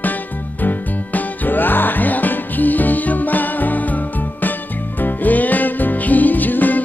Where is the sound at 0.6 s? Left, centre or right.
Left.